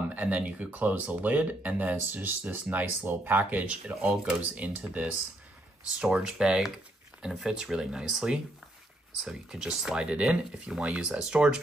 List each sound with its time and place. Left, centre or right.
0.1 s speech: right
6.1 s speech: centre